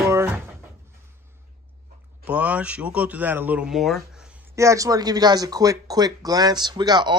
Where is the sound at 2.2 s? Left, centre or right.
Centre.